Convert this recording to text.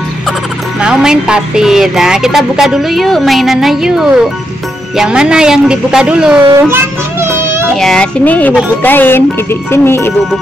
Mau main pasir. Nah, kita buka dulu yuk mainannya yuk. Yang mana yang dibuka dulu? Yang ini. Ya, sini ibu bukain. Sini ibu.